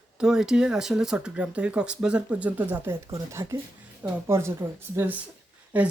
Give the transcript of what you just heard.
তো এটি আসলে চট্টগ্রাম থেকে কক্সবাজার পর্যন্ত যাতায়াত করে থাকে পর্যটক এক্সপ্রেস।